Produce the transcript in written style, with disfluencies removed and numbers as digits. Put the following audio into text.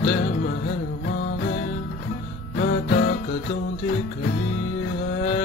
ते महरमा वे मैं तां कदों दी खड़ी है।